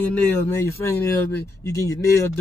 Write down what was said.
Your nails, man. Your fingernails, man. You get your nails done.